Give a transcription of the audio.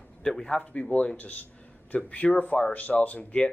That we have to be willing to purify ourselves and get